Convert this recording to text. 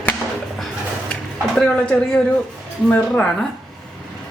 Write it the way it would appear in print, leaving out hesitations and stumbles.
ഇത്രയുള്ള ചെറിയൊരു മിററാണ്.